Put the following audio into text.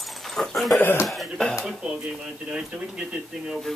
There's a big football game on tonight, so we can get this thing over.